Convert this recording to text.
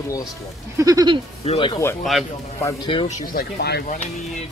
Littlest one. You're like what, 5'2"? She's like 5.